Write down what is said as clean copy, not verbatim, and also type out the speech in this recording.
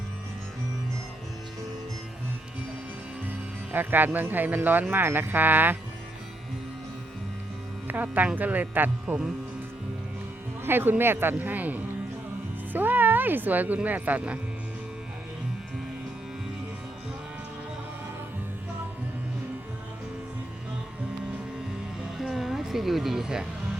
อากาศเมืองไทยมันร้อนมากนะคะ ข้าวตังก็เลยตัดผม ให้คุณแม่ตัดให้ สวยสวยคุณแม่ตัดนะ คืออยู่ดีค่ะ